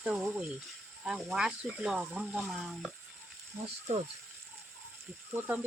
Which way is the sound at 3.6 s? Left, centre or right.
Right.